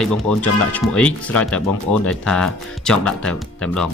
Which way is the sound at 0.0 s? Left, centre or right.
Centre.